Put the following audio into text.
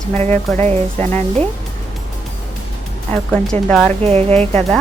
పచ్చిమిరపకాయ కూడా వేసానండి. అవి కొంచెం దోరగా వేగాయి కదా.